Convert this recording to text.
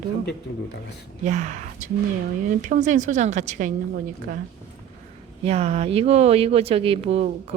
300 정도 나갔습니다. 야, 좋네요. 이건 평생 소장 가치가 있는 거니까. 야, 이거 저기 뭐.